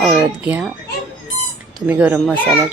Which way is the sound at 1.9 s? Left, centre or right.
Centre.